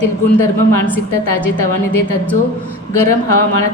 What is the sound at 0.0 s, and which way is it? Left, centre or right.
A woman's voice, left.